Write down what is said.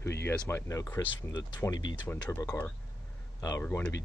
who you guys might know Chris from the 20B twin turbo car. We're going to be